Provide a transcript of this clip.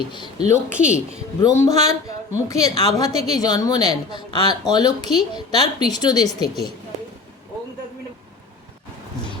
লক্ষ্মী ব্রহ্মার মুখের আভা থেকে জন্ম নেন আর অলক্ষ্মী তার পৃষ্ঠদেশ থেকে।